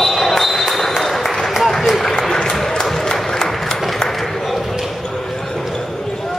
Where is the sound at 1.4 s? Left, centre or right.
Centre.